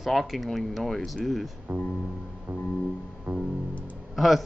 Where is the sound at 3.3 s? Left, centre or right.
Right.